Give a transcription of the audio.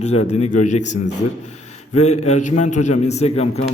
Düzeldiğini göreceksinizdir. Ve Ercüment Hocam Instagram kanalı.